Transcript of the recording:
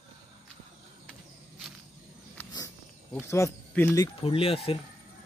उपवास पिल्ली फोडली असेल.